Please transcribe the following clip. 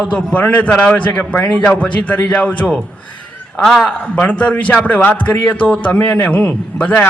તો પરણેતર આવે છે કે પરણી જાઓ પછી તરી જાઓ છો. આ ભણતર વિશે આપણે વાત કરીએ તો તમે અને હું બધા.